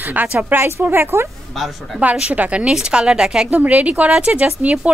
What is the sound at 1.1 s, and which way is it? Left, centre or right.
Speech, right.